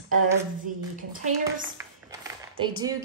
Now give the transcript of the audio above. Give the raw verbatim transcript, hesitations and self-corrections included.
of the containers. They do